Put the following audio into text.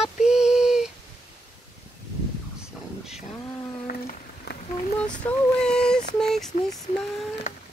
Happy. Sunshine almost always makes me smile.